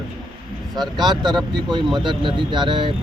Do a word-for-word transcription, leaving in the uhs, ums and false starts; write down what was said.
સરકાર તરફથી કોઈ મદદ નથી ત્યારે.